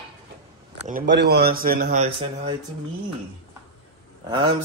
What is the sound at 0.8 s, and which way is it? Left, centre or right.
Speech, right.